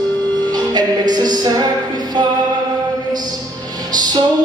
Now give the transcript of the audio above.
And makes a sacrifice. So.